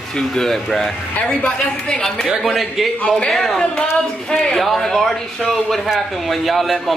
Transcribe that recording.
Too good, bruh. Everybody, that's the thing. They're gonna get momentum. America loves Cam. Y'all have already showed what happened when y'all let